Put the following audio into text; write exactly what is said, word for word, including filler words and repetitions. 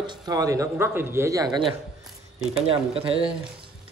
Thôi thì nó cũng rất là dễ dàng cả nhà. Thì cả nhà mình có thể.